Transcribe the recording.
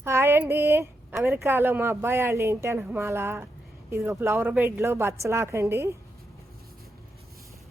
Hi అండి, అమెరికాలో మా అబ్బాయి వాళ్ళ ఇంటి వెనకమాల ఇదిగో ఫ్లవర్ బెడ్లో బచ్చలాకండి.